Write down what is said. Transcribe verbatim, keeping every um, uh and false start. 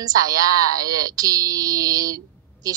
Saya di di.